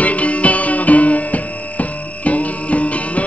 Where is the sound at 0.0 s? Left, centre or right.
Left.